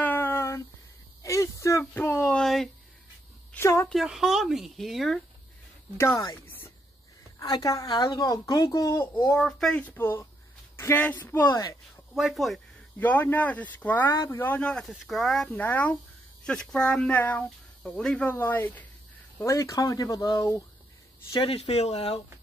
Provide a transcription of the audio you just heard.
It's your boy, Jonathan Harmon here. Guys, I look on Google or Facebook. Guess what? Wait for it. Y'all not subscribe? Y'all not subscribe now? Subscribe now. Leave a like. Leave a comment down below. Share this video out.